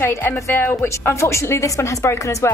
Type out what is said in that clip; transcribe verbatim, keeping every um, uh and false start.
Shade Emmaville, which unfortunately this one has broken as well.